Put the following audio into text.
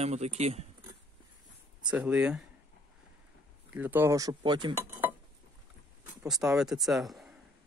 Маємо такі цегли для того, щоб потім поставити цеглу.